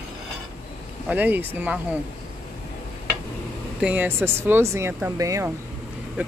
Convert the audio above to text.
Olha isso, no marrom. Tem essas florzinhas também, ó. Eu